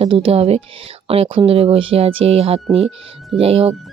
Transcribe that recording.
ধুতে হবে, অনেকক্ষণ ধরে বসে আছি এই হাত নিয়ে। যাই হোক।